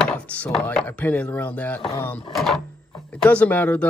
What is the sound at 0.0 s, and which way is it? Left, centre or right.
Speech, centre.